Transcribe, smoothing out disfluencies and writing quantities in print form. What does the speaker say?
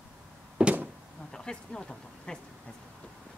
Non, attends, reste, non, attends, attends, reste, reste.